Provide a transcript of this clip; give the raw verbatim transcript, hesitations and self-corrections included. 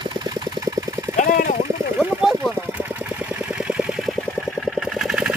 வேணாம் வேணாம், ஒன்று ஒன்று போய் போதும்.